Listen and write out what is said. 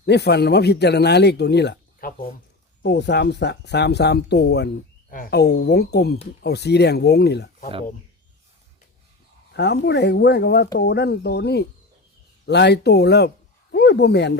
ในฝันมาพิจารณาเลขตัวนี้ล่ะ ครับผม โต3 3 3ตัวอันเอาวงกลม เอาสีแดงวงนี่ล่ะ ครับผม ถามผู้ใดเว้ยก็ว่าโตนั่นโตนี่หลายโตแล้วโอ้ยบ่แม่น